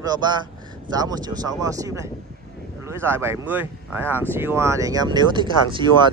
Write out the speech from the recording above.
R3 giá 1,6 triệu bao ship này. Lưỡi dài 70. Đấy, hàng Siwa thì anh em nếu thích hàng Siwa.